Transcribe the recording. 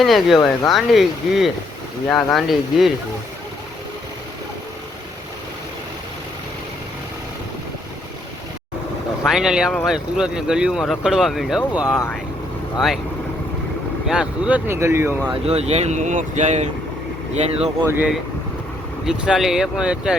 એને કહેવાય ગાંડી ગીર. આ ગાંડી ગીર છે. તો ફાઇનલી આપણે ભાઈ સુરતની ગલીઓમાં રખડવા માંડ્યા હો ભાઈ. ભાઈ, ત્યાં સુરતની ગલીઓમાં જો જૈન મુમુક્ષ જાય, જૈન લોકો જે દીક્ષા લે એ પણ અત્યારે.